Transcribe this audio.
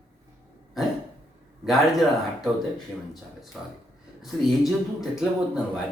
గాడిదల hot అవుతే క్షమించాలి, sorry. అసలు ఏ జంతువుని తిట్టలేకపోతున్నాను.